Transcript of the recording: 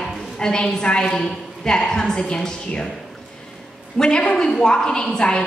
Of anxiety that comes against you. Whenever we walk in anxiety,